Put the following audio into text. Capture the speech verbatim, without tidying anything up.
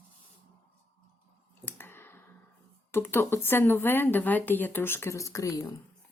Тобто, оце нове, давайте я трошки розкрию.